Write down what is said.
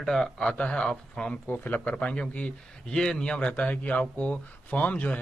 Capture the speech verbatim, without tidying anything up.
आता है आप फॉर्म को फिलअप कर पाएंगे, क्योंकि ये नियम रहता है कि आपको फॉर्म जो है।